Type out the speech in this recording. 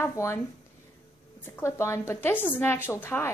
Have one. It's a clip-on, but this is an actual tie.